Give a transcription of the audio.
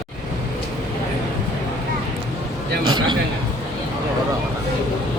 ஏம்மா காக்காங்க.